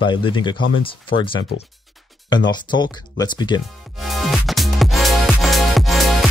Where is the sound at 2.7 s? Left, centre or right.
Centre.